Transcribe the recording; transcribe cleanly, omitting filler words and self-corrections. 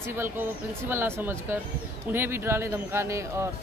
Principal को वो principal ना समझकर उन्हें भी डराने धमकाने और।